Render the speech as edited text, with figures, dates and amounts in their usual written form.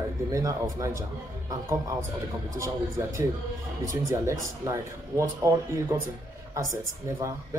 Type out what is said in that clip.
The Mena of Niger and come out of the competition with their tail between their legs like what all ill-gotten assets never.